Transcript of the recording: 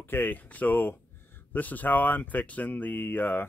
Okay, so this is how I'm fixing the